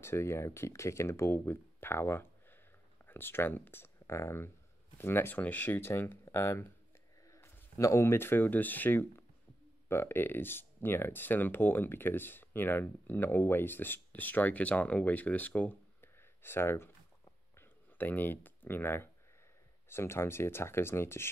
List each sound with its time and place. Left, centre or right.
0.0 s speech: left
5.4 s speech: left
7.2 s a sound: left
7.8 s speech: left
16.2 s a sound: left
19.9 s speech: left